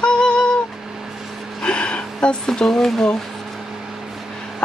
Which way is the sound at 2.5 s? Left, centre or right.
Centre.